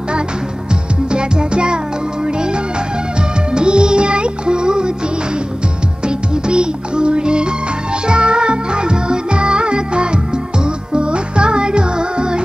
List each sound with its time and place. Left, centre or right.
1.1 s music: right
6.0 s music: right